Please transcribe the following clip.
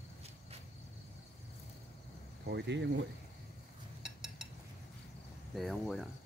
Thổi tí cho nguội. Để nó nguội đã.